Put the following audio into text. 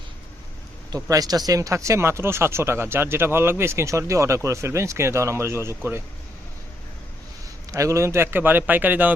তো প্রাইসটা সেম থাকছে মাত্র 700 টাকা। যার যেটা ভালো লাগবে স্ক্রিনশট দিয়ে অর্ডার করে ফেলবেন স্ক্রিনে দেওয়া নম্বরে যোগাযোগ করে। আর এগুলো কিন্তু একেবারে পাইকারি দামে।